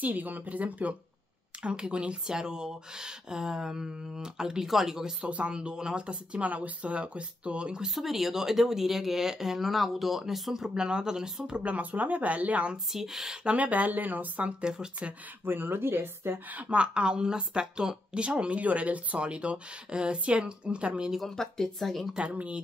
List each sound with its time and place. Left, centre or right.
0.0 s speech: right
1.6 s speech: right
5.2 s speech: right
6.4 s speech: right
7.9 s speech: centre
10.7 s speech: right
11.4 s speech: right
12.7 s speech: centre
13.6 s speech: right
14.4 s speech: right
15.4 s speech: right
16.6 s speech: right
21.4 s speech: centre
22.2 s speech: right